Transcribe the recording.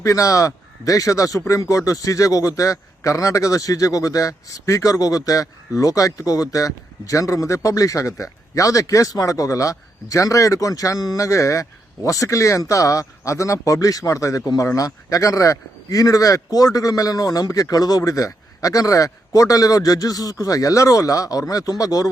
ನ ದೇಶದ supreme court ಸಿಜೆಗೆ ಹೋಗುತ್ತೆ, ಕರ್ನಾಟಕದ ಸಿಜೆಗೆ ಹೋಗುತ್ತೆ, ಸ್ಪೀಕರ್ಗೆ ಹೋಗುತ್ತೆ, ಲೋಕಾಯುಕ್ತಕ್ಕೆ ಹೋಗುತ್ತೆ, ಜನರ ಮುಂದೆ ಪಬ್ಲಿಷ್ ಆಗುತ್ತೆ. ಯಾವುದೇ ಕೇಸ್ ಮಾಡೋಕ್ಕೋಗಲ್ಲ, ಜನರೇ ಹಿಡ್ಕೊಂಡು ಚೆನ್ನಾಗಿ ಹೊಸಕಲಿ ಅಂತ ಅದನ್ನು ಪಬ್ಲಿಷ್ ಮಾಡ್ತಾ ಇದೆ ಕುಮಾರಣ್ಣ. ಯಾಕಂದರೆ ಈ ನಡುವೆ ಕೋರ್ಟ್ಗಳ ಮೇಲೂ ನಂಬಿಕೆ ಕಳೆದೋಗ್ಬಿಟ್ಟಿದೆ. ಯಾಕಂದರೆ ಕೋರ್ಟಲ್ಲಿರೋ ಜಡ್ಜಸ್ ಸಹ, ಎಲ್ಲರೂ ಅಲ್ಲ, ಅವ್ರ ಮೇಲೆ ತುಂಬ ಗೌರವ.